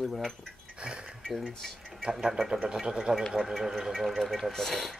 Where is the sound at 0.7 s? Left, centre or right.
Right.